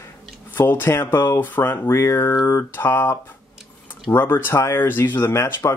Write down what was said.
Full tampo, front, rear, top, rubber tires. These are the Matchbox